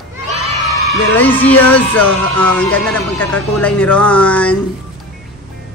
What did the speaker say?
Delicioso. Oh, ang ganda ng pagkakakulay ni Ron.